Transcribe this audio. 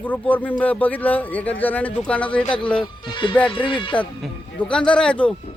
ग्रुपवर मी बघितलं, एका जणाने दुकानाचं हे टाकलं की बॅटरी विकतात, दुकानदार आहे तो.